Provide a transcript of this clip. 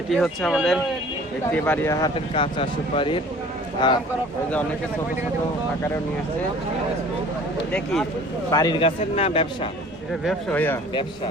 এটি হচ্ছে আমাদের তেবাড়িয়া হাটের কাঁচা সুপারির হাট। ওই যে অনেকে ছোট ছোট আকারেও নিয়ে আসছে। এটা কি বাড়ির গাছের না ব্যবসা? এটা ব্যবসা ভাইয়া। ব্যবসা।